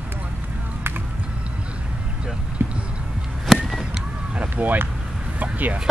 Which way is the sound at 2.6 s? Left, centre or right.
Right.